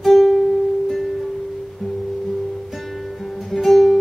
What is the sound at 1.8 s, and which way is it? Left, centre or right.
Music, centre.